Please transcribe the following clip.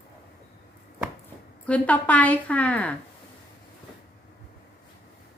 ผืนต่อไปค่ะ